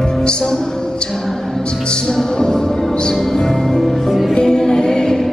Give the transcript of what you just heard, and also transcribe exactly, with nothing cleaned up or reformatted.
Sometimes it snows in.